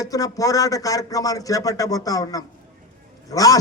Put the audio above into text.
ఎత్తున పోరాట కార్యక్రమాన్ని చేపట్టబోతా ఉన్నాం.